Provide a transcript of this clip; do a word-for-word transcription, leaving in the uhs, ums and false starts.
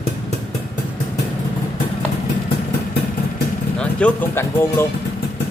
Đó, trước cũng cạnh vuông luôn.